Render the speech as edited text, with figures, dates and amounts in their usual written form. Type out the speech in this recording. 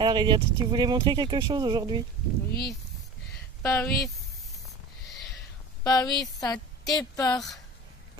Alors Elliot, tu voulais montrer quelque chose aujourd'hui? Oui, Paris, Paris, ça départ.